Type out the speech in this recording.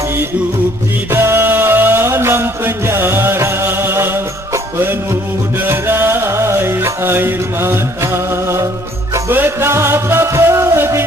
Hidup di dalam penjara, penuh derai air mata. Betapa pedih.